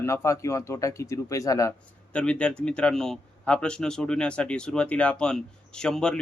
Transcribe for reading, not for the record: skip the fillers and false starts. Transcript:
नफा किंवा तोटा किती रुपये झाला? तर विद्यार्थी मित्रांनो, हा प्रश्न सोडवण्यासाठी सुरुवातीला आपण 100.